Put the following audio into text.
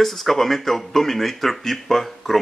Esse escapamento é o Dominator Pipa.